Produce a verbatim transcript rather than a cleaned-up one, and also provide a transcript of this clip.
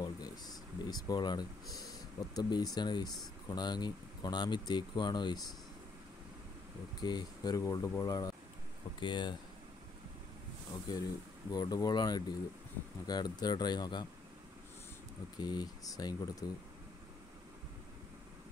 Guys, base ബോളാണ്, മൊത്തം ബേസാണ് guys. കൊണാമി കൊണാമി തേക്കുവാണോ guys. Okay, ഒരു gold ബോളാണ്. Okay okay ഒരു ഗോൾഡ് ബോളാണ് കിട്ടിയത്. നമുക്ക് അടുത്ത ട്രൈ നോക്കാം. ഓക്കെ, സൈൻ കൊടുത്തു.